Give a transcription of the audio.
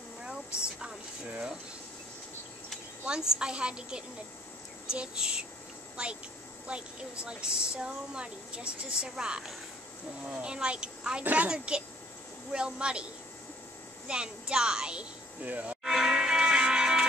Ropes. Yeah. Once I had to get in a ditch, like it was like so muddy just to survive. And like I'd rather get real muddy than die. Yeah.